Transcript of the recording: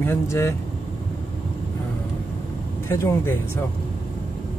현재 태종대에서.